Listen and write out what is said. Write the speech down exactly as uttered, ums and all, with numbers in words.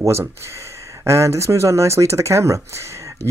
Wasn't. And this moves on nicely to the camera.